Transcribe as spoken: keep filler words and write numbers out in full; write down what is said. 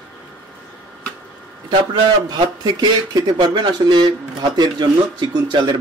এটা আপনারা ভাত থেকে খেতে পারবেন, আসলে ভাতের জন্য চিকুন চালের।